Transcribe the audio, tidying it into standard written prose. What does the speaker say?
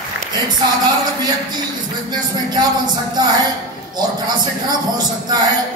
एक साधारण व्यक्ति इस बिजनेस में क्या बन सकता है और कहां से कहां पहुंच सकता है।